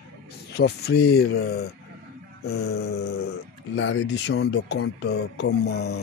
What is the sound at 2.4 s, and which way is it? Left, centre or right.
Speech, left.